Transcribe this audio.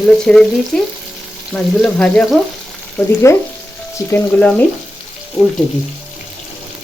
ছেড়ে দিয়েছি, মাছগুলো ভাজা হোক, ওদিকে চিকেনগুলো আমি উল্টে দিই।